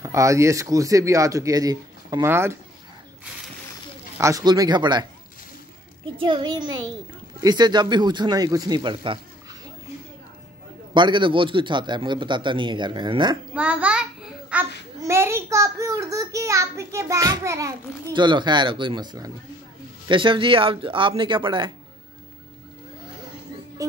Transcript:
आज ये स्कूल से भी आ चुकी है जी। हमाद, आज स्कूल में क्या पढ़ा है? कुछ भी नहीं। इससे जब भी पूछो ना ये कुछ नहीं पढ़ता, पढ़ के तो बहुत कुछ आता है मगर बताता नहीं है घर में, है ना? बाबा अब मेरी कॉपी उर्दू की आप के बैग में रह गई थी। चलो खैर है, कोई मसला नहीं। कशफ जी, आपने क्या पढ़ा है?